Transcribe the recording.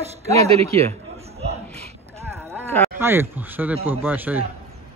Linha dele aqui, ó. Aí, pô, só daí por baixo aí.